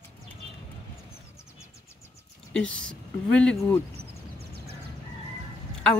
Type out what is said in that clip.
It's really good. I